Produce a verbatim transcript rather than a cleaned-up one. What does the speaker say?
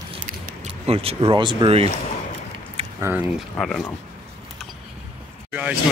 It's raspberry and I don't know. Guys,